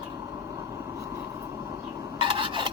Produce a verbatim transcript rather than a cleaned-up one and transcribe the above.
(no speech)